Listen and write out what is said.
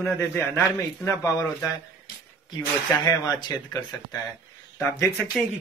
ना दे दे। अनार में इतना पावर होता है कि वो चाहे वहां छेद कर सकता है। तो आप देख सकते हैं कि।